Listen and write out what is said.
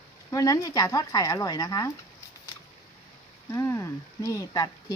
วันนั้นยายจ๋าทอดไข่อร่อยนะคะ นี่ตัดทิ้ง